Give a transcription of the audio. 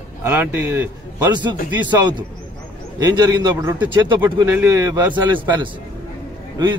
అలాంటి పరిస్థితి తీసుకురావద్దు. ఏం జరిగిందో అప్పుడు రొట్టె చేత్తో పట్టుకుని వెళ్ళి వర్సాలెస్ ప్యాలెస్. లూయి.